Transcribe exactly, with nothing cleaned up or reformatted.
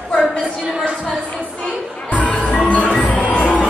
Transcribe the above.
For Miss Universe twenty sixteen.